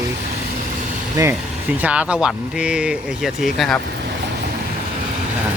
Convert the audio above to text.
นี่ชิงช้าสวรรค์ที่เอเชียทีคนะครับ